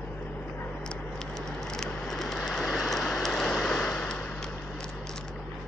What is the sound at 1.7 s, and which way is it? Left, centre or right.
Vehicle, centre.